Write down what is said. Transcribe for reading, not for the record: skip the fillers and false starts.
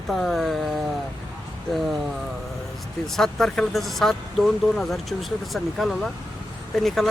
7 तारखेला त्याचा 7/2/2024ला त्याचा निकाल आला. त्या निकालात.